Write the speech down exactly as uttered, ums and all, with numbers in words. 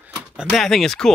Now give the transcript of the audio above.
And that thing is cool.